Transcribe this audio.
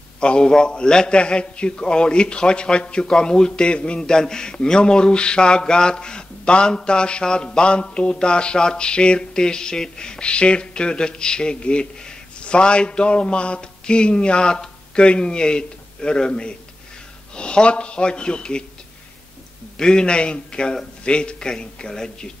Ahova letehetjük, ahol itt hagyhatjuk a múlt év minden nyomorúságát, bántását, bántódását, sértését, sértődöttségét, fájdalmát, kínját, könnyét, örömét. Hadd hagyjuk itt bűneinkkel, vétkeinkkel együtt.